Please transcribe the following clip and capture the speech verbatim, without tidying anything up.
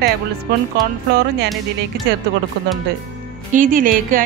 Table spoon cornflour ഞാൻ ഇതിലേക്ക് ചേർത്ത് കൊടുക്കുന്നുണ്ട്. ഇതിലേക്ക്